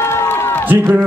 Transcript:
Dziękuję.